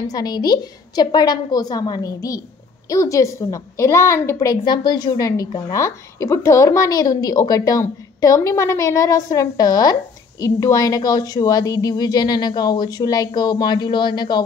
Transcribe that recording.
అనేది చెప్పడం కోసం అనేది యూజ్ చేస్తున్నాం. ఎలా అంటే ఇప్పుడు ఎగ్జాంపుల్ చూడండి, ఇక్కడ ఇప్పుడు టర్మ్ అనేది ఉంది. ఒక టర్మ్ని మనం ఎలా రాస్తున్నాం? టర్మ్ ఇంటూ అయినా కావచ్చు, అది డివిజన్ అయినా కావచ్చు, లైక్ మాడ్యులో అయినా కావచ్చు.